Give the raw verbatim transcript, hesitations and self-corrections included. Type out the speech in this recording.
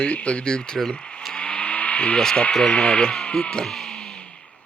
Da videoyu bitirelim. Biraz kaptıralım abi. Yüklen.